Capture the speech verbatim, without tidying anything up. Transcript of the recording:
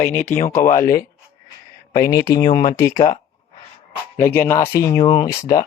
Painitin yung kawali, painitin yung mantika, lagyan ng asin yung isda.